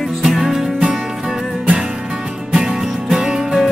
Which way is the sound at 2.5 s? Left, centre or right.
Right.